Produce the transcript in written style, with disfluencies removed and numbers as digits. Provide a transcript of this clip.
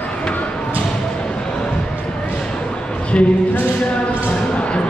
请参加散打。